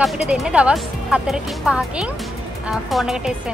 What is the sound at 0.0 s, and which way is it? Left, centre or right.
Speech, centre.